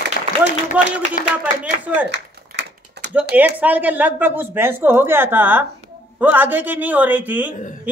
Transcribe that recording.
वो युगों युग जिंदा परमेश्वर जो 1 साल के लगभग उस भैंस को हो गया था, वो आगे की नहीं हो रही थी।